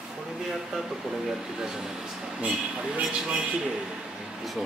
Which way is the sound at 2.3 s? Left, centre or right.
Right.